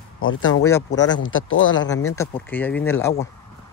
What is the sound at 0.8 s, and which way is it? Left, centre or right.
Speech, centre.